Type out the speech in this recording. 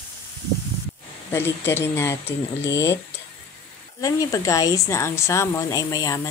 Baligtarin natin ulit. Alam niyo ba guys na ang salmon ay mayaman